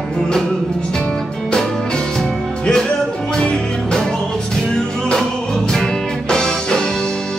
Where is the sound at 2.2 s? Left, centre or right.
Centre.